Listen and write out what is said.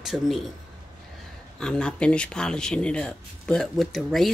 To me. I'm not finished polishing it up, but with the